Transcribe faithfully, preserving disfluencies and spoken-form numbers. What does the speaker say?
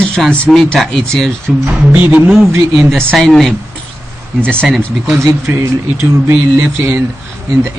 Transmitter, it is to be removed in the synapse in the synapse because it it will be left in in the.